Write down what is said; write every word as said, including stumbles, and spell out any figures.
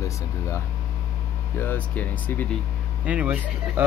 Listen to that. Just kidding. C B D. Anyways. Uh,